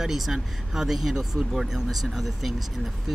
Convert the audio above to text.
Studies on how they handle foodborne illness and other things in the food.